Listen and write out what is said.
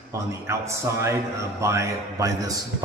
On the outside by this.